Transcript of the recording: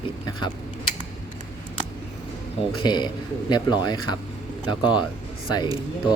ปิดนะครับ โอเค เรียบร้อยครับ แล้วก็ใส่ตัว